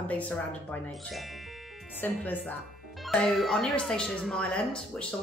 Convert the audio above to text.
And being surrounded by nature. Simple as that. So our nearest station is Mile End, which is on